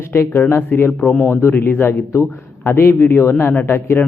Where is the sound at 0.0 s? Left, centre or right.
Left.